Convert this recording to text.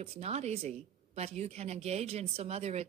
It's not easy, but you can engage in some other.